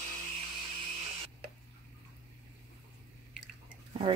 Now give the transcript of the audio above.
All right.